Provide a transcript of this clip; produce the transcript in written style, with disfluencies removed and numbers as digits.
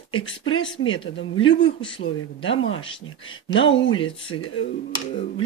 Экспресс-методом в любых условиях, домашних, на улице, в